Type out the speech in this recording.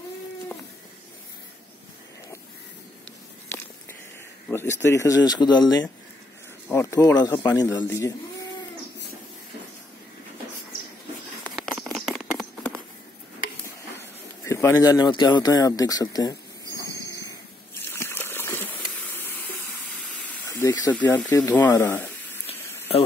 बस इस तरीके से इसको डाल दें और थोड़ा सा पानी डाल दीजिए। फिर पानी डालने के बाद क्या होता है आप देख सकते हैं, आपके धुआं आ रहा है। अब।